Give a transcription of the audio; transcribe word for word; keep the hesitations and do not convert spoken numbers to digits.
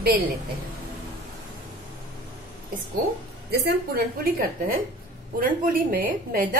Bell लेते हैं इसको। जैसे हम पूरनपोली करते हैं, पूरनपोली में मैदा।